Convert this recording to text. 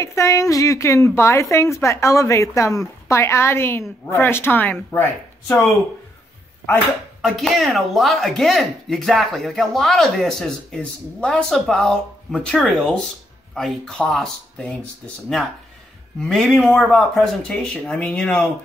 Things, you can buy things, but elevate them by adding fresh thyme. Right. So, exactly. Like a lot of this is less about materials, i.e. cost, things, this and that. Maybe more about presentation. I mean, you know,